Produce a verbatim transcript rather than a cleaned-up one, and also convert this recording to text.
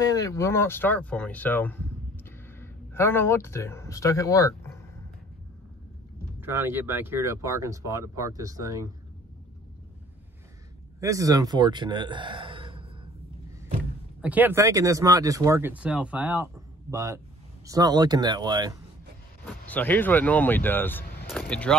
And it will not start for me, so I don't know what to do. I'm stuck at work. Trying to get back here to a parking spot to park this thing. This is unfortunate. I kept thinking this might just work itself out, but it's not looking that way. So here's what it normally does. It drops.